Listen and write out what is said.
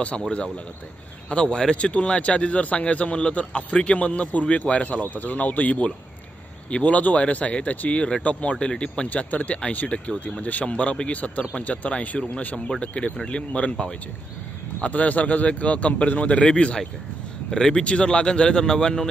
सामोरे जावं लागत आहे. आता व्हायरसची तुलना याच्या आधी जर सांगायचं म्हणलं तर आफ्रिकेमधनं पूर्वी एक व्हायरस आला होता, त्याचं नाव होतं इबोला. इबोला जो व्हायरस आहे त्याची rate of mortality 75 ते 80% होती, म्हणजे 100पैकी 70, 75, 80 रुग्ण 100% डेफिनेटली मरण पावायचे. आता त्यासारखंच एक कम्पॅरिझनमध्ये रेबीज आहे काय, रेबीजची जर लागण झाली तर 99.